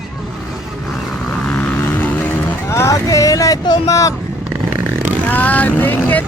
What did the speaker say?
Okay, Eli Tumak. Nadikit.